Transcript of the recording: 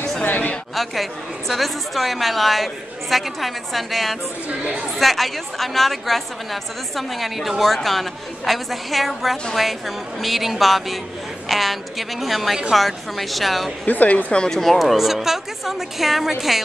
Okay, so this is the story of my life. Second time at Sundance. I'm not aggressive enough, so this is something I need to work on. I was a hairbreadth away from meeting Bobby and giving him my card for my show. He said he was coming tomorrow, though. So focus on the camera, Kayla.